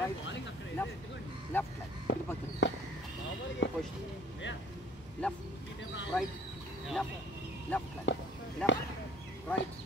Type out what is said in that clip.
Right, left, left leg. ఇటు పక్క position. Left, right, left, left leg, left, right.